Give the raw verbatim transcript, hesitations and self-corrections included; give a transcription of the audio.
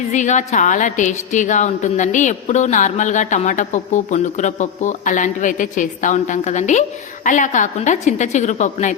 ఈజీగా చాలా టేస్టీగా ఉంటుందండి. ఎప్పుడూ నార్మల్గా టమాటా పప్పు, పుండుకూర పప్పు అలాంటివి అయితే చేస్తూ ఉంటాం కదండి. అలా కాకుండా చింత చిగురు పప్పునైతే.